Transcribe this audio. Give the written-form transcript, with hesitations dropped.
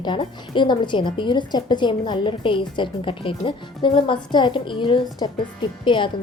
ഇത് നമ്മൾ ചെയ്യുന്നത്. അപ്പോൾ ഈ ഒരു സ്റ്റെപ്പ് ചെയ്യുമ്പോൾ നല്ലൊരു ടേസ്റ്റ് ആയിരിക്കും കട്ട്ലേറ്റിന്. നിങ്ങൾ മസ്റ്റായിട്ടും ഈ ഒരു സ്റ്റെപ്പ് സ്കിപ്പ് ചെയ്യാതെ.